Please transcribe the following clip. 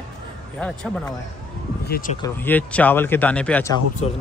यार अच्छा बना हुआ है। ये चेक करो, ये चावल के दाने पे अच्छा खूबसूरत।